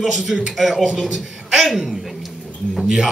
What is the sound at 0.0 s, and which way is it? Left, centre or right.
Speech, centre.